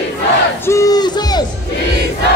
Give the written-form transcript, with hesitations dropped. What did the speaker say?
Jesus!